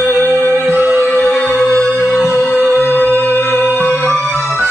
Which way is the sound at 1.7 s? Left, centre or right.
Left.